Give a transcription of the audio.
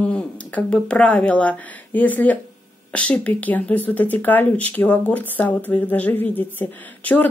как бы правило. Если шипики, то есть вот эти колючки у огурца, вот вы их даже видите, черные.